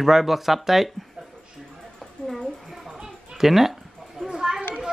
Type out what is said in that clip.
Roblox update? No. Didn't it? No.